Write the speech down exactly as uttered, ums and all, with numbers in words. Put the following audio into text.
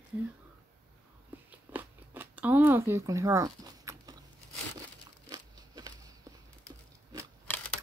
I don't know if you can hear it.